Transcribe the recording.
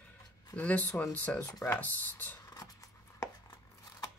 This one says rest.